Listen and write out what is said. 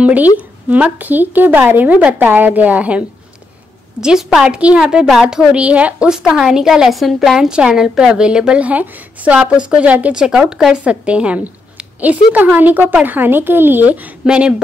लोमड़ी मक्खी के बारे में बताया गया है। जिस पार्ट की यहाँ पे बात हो रही है उस कहानी का lesson plan channel पे अवेलेबल है, सो आप उसको जाके चेकआउट कर सकते हैं। इसी कहानी को पढ़ाने के लिए मैंने।